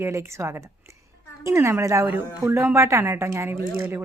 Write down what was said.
വീഡിയോയിലേക്ക് സ്വാഗതം. ഇന്ന് നമ്മളിതാ ഒരു പുള്ളുവമ്പാട്ടാണ് കേട്ടോ ഞാൻ വീഡിയോയിൽ.